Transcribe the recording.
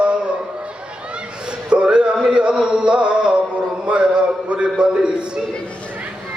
তোরে আমি আল্লাহ বড় মায়া করে বানিয়েছি।